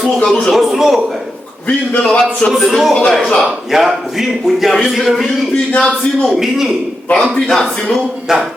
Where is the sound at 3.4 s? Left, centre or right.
Centre.